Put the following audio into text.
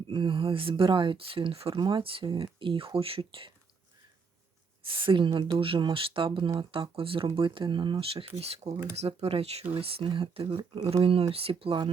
Збирають цю інформацію і хочуть сильно, дуже масштабну атаку зробити на наших військових. Заперечую весь негатив, руйную всі плани.